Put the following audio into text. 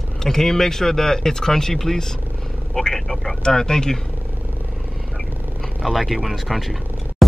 And can you make sure that it's crunchy, please? Okay, no problem. All right, thank you. I like it when it's crunchy.